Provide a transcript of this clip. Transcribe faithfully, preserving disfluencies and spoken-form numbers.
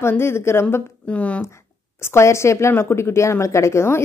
வந்து இதுக்கு ரொம்ப ஸ்கொயர் ஷேப்பில் நம்ம குட்டி குட்டியாக நம்மளுக்கு கிடைக்கும்.